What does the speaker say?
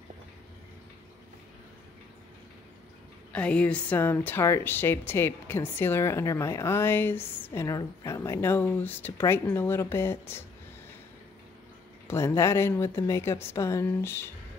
I use some Tarte Shape Tape Concealer under my eyes and around my nose to brighten a little bit. Blend that in with the makeup sponge.